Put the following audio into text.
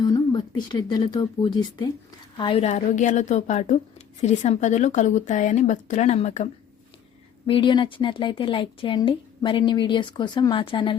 భక్తి శ్రద్ధలతో పూజిస్తే ఆయురారోగ్యాలతో పాటు సిరి సంపదలు కలుగుతాయని భక్తుల నమ్మకం. వీడియో నచ్చినట్లయితే లైక్ చేయండి. మరిన్ని వీడియోస్ కోసం మా ఛానల్.